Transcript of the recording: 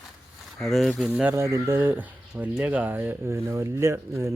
അത് പിന്നെ പറഞ്ഞാൽ ഇതിന്റെ ഒരു വലിയ കായ, പിന്നെ വലിയ.